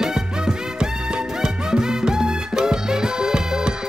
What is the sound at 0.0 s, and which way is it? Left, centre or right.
Music, centre.